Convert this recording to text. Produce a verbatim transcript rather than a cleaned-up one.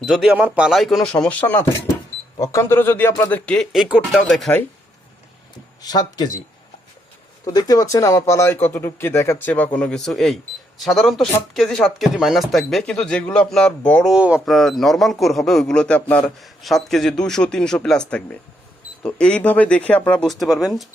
যদি আমার পালায় কোনো সমস্যা না থাকে। পক্ষান্তরে যদি আপনাদেরকে এই কোডটাও দেখাই, সাত কেজি। তো দেখতে পাচ্ছেন আমার পালায় কতটুকু কি দেখাচ্ছে বা কোনো কিছু। এই সাধারণত সাত কেজি সাত কেজি মাইনাস থাকবে, কিন্তু যেগুলো আপনার বড় আপনার নর্মাল কোর হবে ওইগুলোতে আপনার সাত কেজি দুইশো তিনশো প্লাস থাকবে। তো এইভাবে দেখে আপনারা বুঝতে পারবেন।